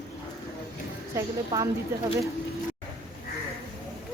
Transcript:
সাইকেলে পাম্প দিতে হবে।